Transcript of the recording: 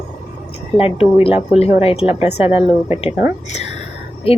లడ్డు ఇలా పులిహోర ఇట్లా ప్రసాదాలు పెట్టడం.